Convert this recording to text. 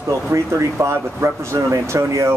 Bill 335 with Representative Antonio.